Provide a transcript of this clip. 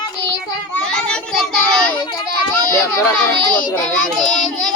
लिहा, करा करा, सुरुवात करा वेगवेगळं.